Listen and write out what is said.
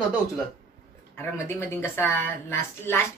नव्हता उचलत. अरे, मध्ये मध्ये कसा लास्ट लास्ट.